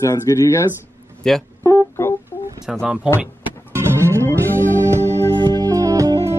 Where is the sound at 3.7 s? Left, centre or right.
Right.